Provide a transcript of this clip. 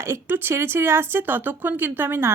একটু ছেড়ে ছেড়ে আসছে ততক্ষণ কিন্তু আমি।